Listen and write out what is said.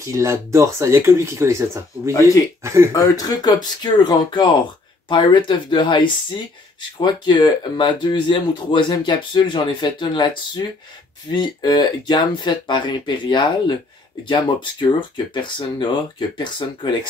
Il adore ça. Il y a que lui qui collectionne ça. Oubliez. Ok, un truc obscur encore. Pirate of the High Sea. Je crois que ma deuxième ou troisième capsule, j'en ai fait une là-dessus. Puis, gamme faite par Imperial. Gamme obscure que personne n'a, que personne collectionne.